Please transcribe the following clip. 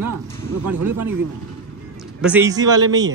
ना, वो पानी थोड़ी पानी की में। बस इसी वाले में ही है।